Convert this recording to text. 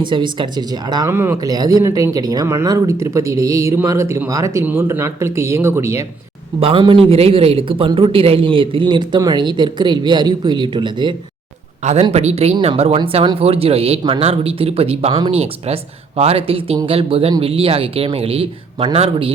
Service கிடச்சிருச்சு. அட ஆமாம் மக்களே, அது என்ன ட்ரெயின் கேட்டிங்கன்னா, மன்னார்குடி திருப்பதி இடையே இரு மார்க்கத்திலும் வாரத்தில் 3 நாட்களுக்கு இயங்கக்கூடிய பாமணி விரைவு ரயிலுக்கு பண்ருட்டி ரயில் நிலையத்தில் நிறுத்தம் வழங்கி தெற்கு ரயில்வே அறிவிப்பு வெளியிட்டுள்ளது. அதன்படி train number 17408 Mannargudi Tirupati Bhamini express வாரத்தில் திங்கள், புதன், வெள்ளி ஆகிய கிழமைகளில் மன்னார்குடியில்.